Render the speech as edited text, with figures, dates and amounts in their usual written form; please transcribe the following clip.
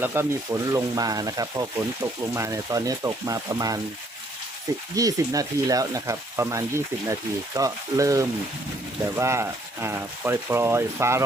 แล้วก็มีฝนลงมานะครับ พอฝนตกลงมาเนี่ยตอนนี้ตกมาประมาณ10 20 นาทีแล้วนะครับ ประมาณ 20 นาทีก็เริ่ม แบบว่า ปล่อยๆฟ้า